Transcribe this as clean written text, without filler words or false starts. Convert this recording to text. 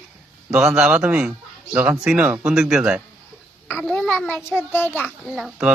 দোকান যাবা তুমি? দোকান চিনো? কোন দিক দিয়ে যায়? আমি মামার সাথে গেছিলাম। তোমার।